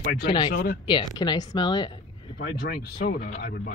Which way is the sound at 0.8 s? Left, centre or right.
Centre.